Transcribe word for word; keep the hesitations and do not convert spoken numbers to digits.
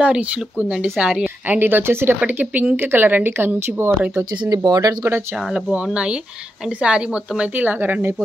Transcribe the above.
Rich look ఉందండి sari. And ఇది వచ్చేసేటప్పటికి పింక్ కలర్ అండి, కంచి బార్డర్ అయితే వచ్చేసింది. బార్డర్స్ కూడా చాలా బాగున్నాయి. అండ్ శారీ మొత్తం అయితే ఇలాగ రన్ అయిపోతుంది.